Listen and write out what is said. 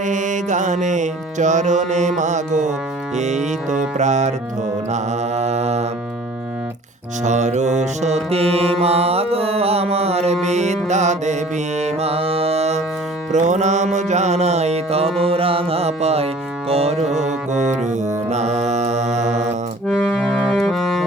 গানে চরণে মাগো এই তো প্রার্থনা। সরস্বতী মাগো আমার বিদ্যা দেবী মা, প্রণাম জানাই তব রাঙা পায়, করো করুণা।